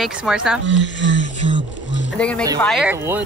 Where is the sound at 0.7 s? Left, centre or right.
Left.